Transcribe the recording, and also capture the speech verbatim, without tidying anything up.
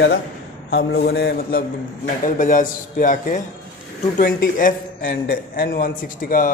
था हम लोगों ने मतलब मेटल बजाज पे आके two twenty F and N one sixty का।